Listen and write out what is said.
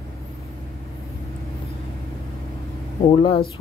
Hola.